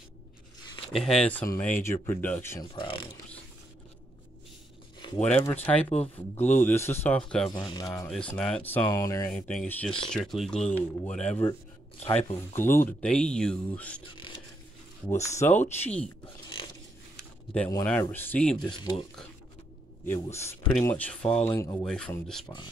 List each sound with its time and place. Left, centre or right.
0.9 s speech: centre
5.0 s speech: centre
7.5 s speech: centre
8.1 s speech: centre
12.0 s speech: left
12.5 s speech: centre
15.0 s speech: centre
17.2 s speech: centre
18.7 s speech: centre
20.1 s speech: centre